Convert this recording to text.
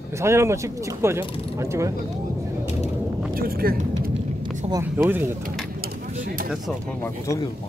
사진 한번 찍고 가죠. 안 찍어요? 찍어줄게. 서봐. 여기도 괜찮다. 됐어. 거기 말고 저기도 봐.